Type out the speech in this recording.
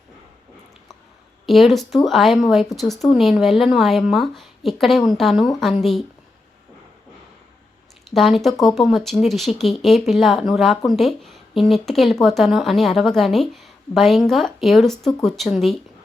ఏడుస్తూ ఆయమ్మ వైపు చూస్తూ నేను వెళ్ళను ఆయమ్మ, ఇక్కడే ఉంటాను అంది. దానితో కోపం వచ్చింది రిషికి. ఏ పిల్లా, నువ్వు రాకుంటే నిన్నెత్తుకెళ్ళిపోతాను అని అరవగానే భయంగా ఏడుస్తూ కూర్చుంది.